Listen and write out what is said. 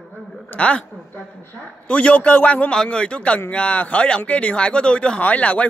Hả? Tôi vô cơ quan của mọi người, tôi cần khởi động cái điện thoại của tôi hỏi là wifi.